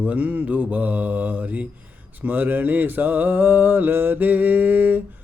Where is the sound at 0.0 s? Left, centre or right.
Right.